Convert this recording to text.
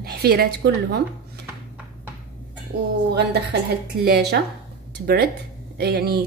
الحفيرات كلهم، وغندخلها للثلاجه تبرد، يعني.